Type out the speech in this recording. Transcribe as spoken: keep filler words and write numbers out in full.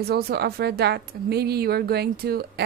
Is also afraid that maybe you are going to.